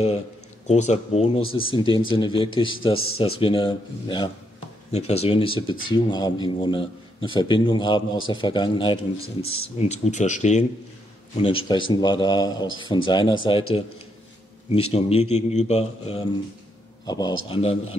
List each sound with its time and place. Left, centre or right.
0.7 s a man's voice: left
14.7 s a man's voice: centre